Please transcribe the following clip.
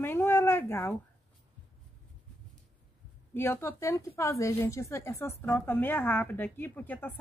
Também não é legal. E eu tô tendo que fazer, gente, essas trocas meia rápida aqui, porque tá